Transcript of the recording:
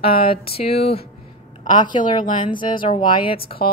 Two ocular lenses, or why it's called.